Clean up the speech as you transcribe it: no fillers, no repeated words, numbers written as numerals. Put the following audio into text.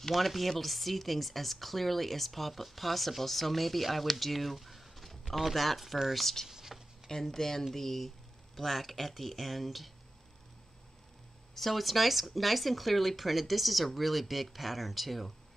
Want to be able to see things as clearly as possible. So maybe I would do all that first and then the black at the end. So it's nice and clearly printed. This is a really big pattern too.